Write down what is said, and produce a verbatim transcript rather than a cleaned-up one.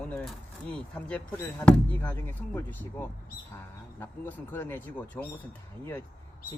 오늘 이 삼재풀이를 하는 이 가정에 성불 주시고 다 나쁜 것은 걷어내지고 좋은 것은 다 이어지게.